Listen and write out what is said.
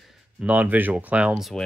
Non-visual clowns.